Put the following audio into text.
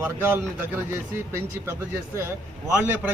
వర్గాలని దగ్గర చేసి పెంచి పెద్ద చేస్తే వాళ్లే.